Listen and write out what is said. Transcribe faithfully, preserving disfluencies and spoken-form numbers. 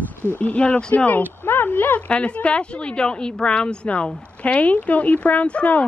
You eat yellow snow. Mom, look. And especially don't eat brown snow, okay? Don't eat brown snow.